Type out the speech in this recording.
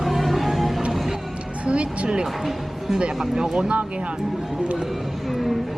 Sweet chili 같은 거. 근데 약간 연하게 한.